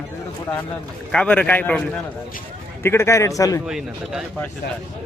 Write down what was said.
का बरं, काय प्रॉब्लेम तिकडे? काय रेट चालू आहे? 500.